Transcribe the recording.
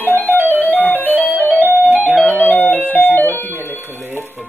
Jao, ovo su životinje neke lepo.